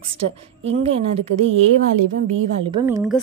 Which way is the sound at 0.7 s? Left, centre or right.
Right.